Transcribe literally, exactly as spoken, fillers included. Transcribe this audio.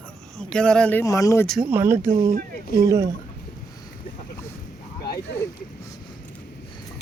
മുട്ടിയെന്ന് പറഞ്ഞാൽ മണ്ണ് വെച്ച് മണ്ണിട്ട് നീണ്ടു പോയതാണ്.